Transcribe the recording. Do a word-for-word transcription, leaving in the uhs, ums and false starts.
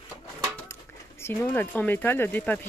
Sinon, on a en métal des papillons.